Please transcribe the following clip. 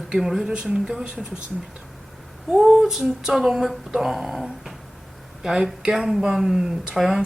느낌으로 해주시는 게 훨씬 좋습니다. 오, 진짜 너무 예쁘다. 얇게 한번 자연.